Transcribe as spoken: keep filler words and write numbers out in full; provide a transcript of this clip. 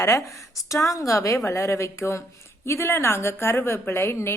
ஸ்ட்ராங்காகவே வளர வைக்கும். இதில் நாங்கள் கருவேப்பிலை.